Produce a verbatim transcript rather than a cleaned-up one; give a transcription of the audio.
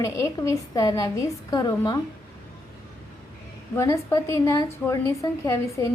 એક વિસ્તારના વીસ ઘરોમાં વનસ્પતિના છોડની સંખ્યા વિશે.